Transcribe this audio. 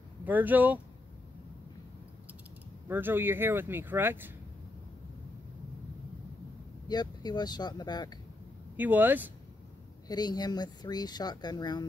Virgil? Virgil, you're here with me, correct? Yep, he was shot in the back. He was? Hitting him with 3 shotgun rounds.